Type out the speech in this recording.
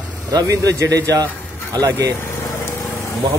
రవీంద్ర జడేజా అలాగే.